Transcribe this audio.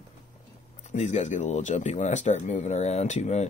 These guys get a little jumpy when I start moving around too much.